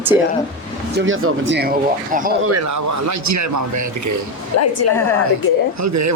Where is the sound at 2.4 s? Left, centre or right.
Right.